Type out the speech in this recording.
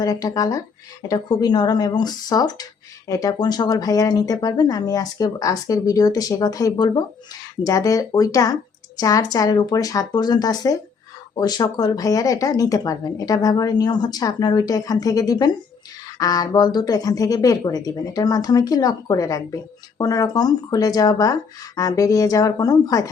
একটা কালার। এটা খুবই নরম এবং সফট। এটা কোন সকল ভাইয়ারা নিতে পারবেন আমি আজকের ভিডিওতে সে কথাই বলবো। যাদের ওইটা 4, 4-এর উপরে 7 পর্যন্ত আছে, ওই সকল ভাইয়ারা এটা নিতে পারবেন। এটা ব্যবহারের নিয়ম হচ্ছে আপনার ওইটা এখান থেকে দিবেন আর বল দুটো এখান থেকে বের করে দিবেন। এটার মাধ্যমে কি লক করে রাখবে, কোনো রকম খুলে যাওয়া বা বেরিয়ে যাওয়ার কোনো ভয়।